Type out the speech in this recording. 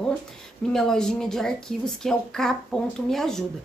Bom? Minha lojinha de arquivos, que é o K.Me Ajuda.